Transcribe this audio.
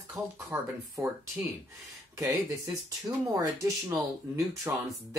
Called carbon-14. Okay, this is two more additional neutrons.